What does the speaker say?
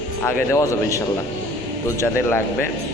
আগে দেওয়া যাবে ইনশাল্লাহ। তো যাদের লাগবে।